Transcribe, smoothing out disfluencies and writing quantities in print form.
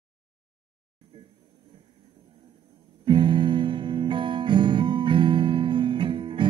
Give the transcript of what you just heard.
(no speech)